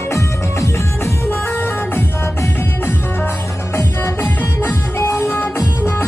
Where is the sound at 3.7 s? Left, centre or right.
Left.